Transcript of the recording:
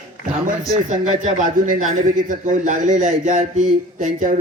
धामणसे संघाच्या बाजूने नाणेफेकीचा कौल लागलेला आहे, ज्या अर्थी त्यांच्यावर.